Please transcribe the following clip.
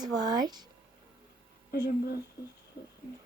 Var. Hocam biraz.